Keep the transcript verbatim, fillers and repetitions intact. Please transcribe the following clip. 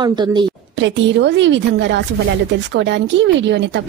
ఉంటుంది. ప్రతిరోజు ఈ విధంగా రాశి ఫలాలు తెలుసుకోవడానికి వీడియోని తప్ప.